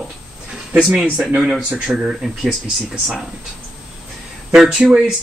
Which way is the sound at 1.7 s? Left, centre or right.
Centre.